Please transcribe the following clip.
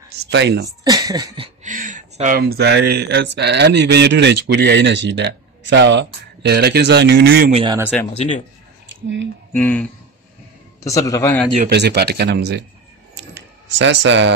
Spinal. Sawa mzae, yaani venye tu naichukulia haina shida. Sawa. Lakini sasa ni huyu mwenye anasema, si ndio? Mm. Sasa tutafanya aje hiyo pesa ipatikane, mzee? Sasa.